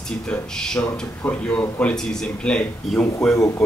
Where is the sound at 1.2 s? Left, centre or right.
Centre.